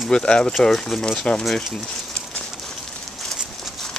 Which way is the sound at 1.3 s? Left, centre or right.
Left.